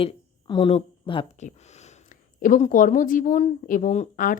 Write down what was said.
মনোভাবকে। এবং কর্মজীবন এবং।